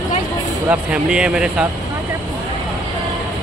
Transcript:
पूरा फैमिली है मेरे साथ।